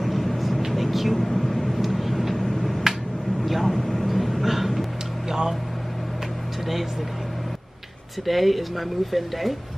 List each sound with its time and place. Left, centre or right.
0.0 s vehicle: centre
1.1 s vehicle: centre
2.0 s vehicle: centre
2.9 s a sound: centre
3.6 s vehicle: centre
4.1 s vehicle: centre
5.3 s vehicle: centre
8.3 s speech: centre